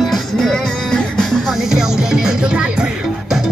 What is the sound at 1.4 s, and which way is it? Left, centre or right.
Music, centre.